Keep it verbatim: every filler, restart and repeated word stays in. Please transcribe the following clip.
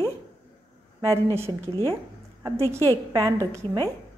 Marination के लिए। अब देखिए एक पैन रखी मैं।